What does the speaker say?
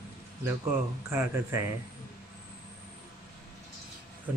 แล้วก็ค่ากระแส